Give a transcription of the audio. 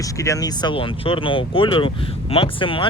Шкіряний салон чорного кольору, максимально.